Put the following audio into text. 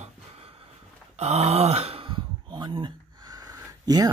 One. Yeah.